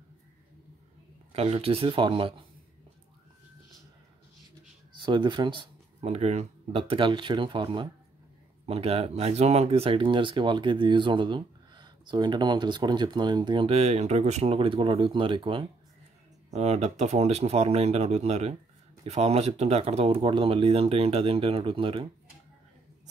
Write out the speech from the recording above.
Calculate చేసేది formula. So ఇది friends మనకి డెప్త్ క్యాలిక్యులేట్ చేయడం ఫార్ములా. మనకి మ్యాక్సిమం మనకి సైట్ ఇంజనీర్స్కి వాళ్ళకి ఇది యూజ్ ఉండదు. సో ఏంటంటే మనం తెలుసుకోవడానికి చెప్తున్నాను, ఎందుకంటే ఇంటర్వ్యూ క్వశ్చన్లో కూడా ఇది కూడా అడుగుతున్నారు ఎక్కువ. Depth of foundation formula ఏంటని అడుగుతున్నారు. ఈ ఫార్ములా చెప్తుంటే అక్కడితో ఊరుకోవట్లేదు, మళ్ళీ ఇదంటే ఏంటి అదేంటి అని అడుగుతున్నారు.